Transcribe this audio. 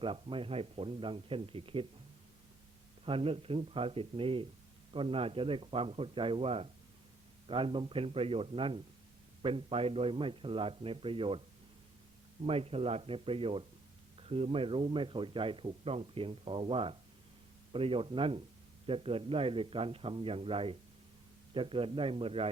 กลับไม่ให้ผลดังเช่นที่คิด ถ้านึกถึงภาษิตนี้ก็น่าจะได้ความเข้าใจว่าการบำเพ็ญประโยชน์นั้นเป็นไปโดยไม่ฉลาดในประโยชน์ ไม่ฉลาดในประโยชน์ คือไม่รู้ไม่เข้าใจถูกต้องเพียงพอว่า ประโยชน์นั้นจะเกิดได้โดยการทำอย่างไร จะเกิดได้เมื่อไร